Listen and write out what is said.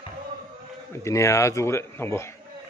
འདི་ནས་ཡར་བཙུགས་རེད་དང་པོ།